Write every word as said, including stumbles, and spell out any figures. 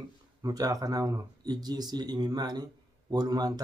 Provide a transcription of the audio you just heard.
Mucaa kanaa hunoo ijji isii imimmaanii walumaan.